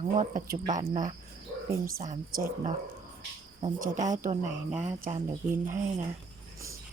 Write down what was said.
งวดปัจจุบันนะเป็น37เนาะ มันจะได้ตัวไหนนะอาจารย์เดี๋ยววินให้นะ